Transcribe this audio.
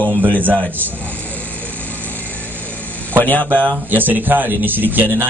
Waombolezaji, kwa niaba ya serikali nishirikiane.